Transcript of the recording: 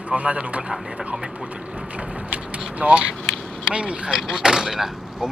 เขาน่าจะรู้ปัญหานี้แต่เขาไม่พูดถึง เนาะ ไม่มีใครพูดถึงเลยนะผม